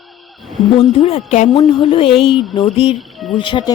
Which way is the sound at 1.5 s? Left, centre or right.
Centre.